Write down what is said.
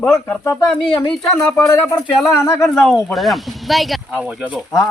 બળ કરતા હતા અમે ચા ના પાડે, પણ પેલા આના કણ જવું પડે એમ. આવો જો તો. હા.